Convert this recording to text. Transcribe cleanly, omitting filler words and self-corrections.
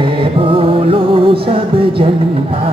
बोलो सब जनता।